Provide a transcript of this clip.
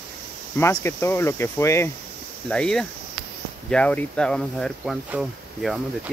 Más que todo lo que fue la ida. Ya ahorita vamos a ver cuánto llevamos de tiempo.